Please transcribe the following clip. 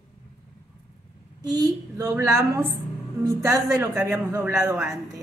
Y doblamos mitad de lo que habíamos doblado antes.